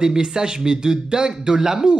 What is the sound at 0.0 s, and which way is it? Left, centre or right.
Speech, right.